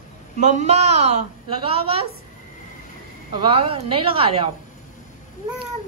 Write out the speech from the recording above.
मम्मा लगा बस, नहीं लगा रहे आप?